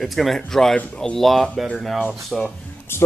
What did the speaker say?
It's going to drive a lot better now. So I'm still